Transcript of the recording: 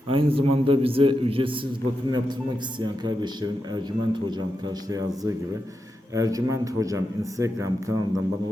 Aynı zamanda bize ücretsiz bakım yaptırmak isteyen kardeşlerim, Ercüment Hocam karşıda yazdığı gibi Ercüment Hocam Instagram kanalından bana